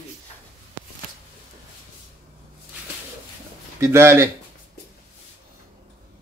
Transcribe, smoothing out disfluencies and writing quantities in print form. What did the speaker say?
Педали.